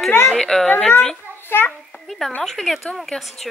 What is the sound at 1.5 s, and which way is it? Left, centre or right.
Speech, left.